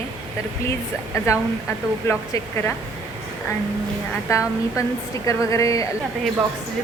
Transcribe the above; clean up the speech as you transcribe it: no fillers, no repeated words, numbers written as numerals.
तर प्लीज जाऊन तो ब्लॉग चेक करा. आणि आता मी पण स्टिकर वगैरे, आता हे बॉक्स जे.